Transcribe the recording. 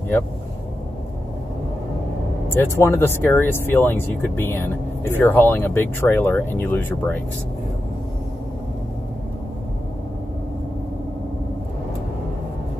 Yep. It's one of the scariest feelings you could be in if you're hauling a big trailer and you lose your brakes. Yeah.